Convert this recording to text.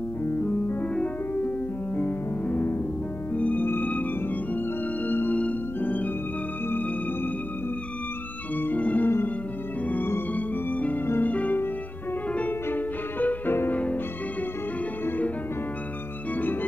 (no speech)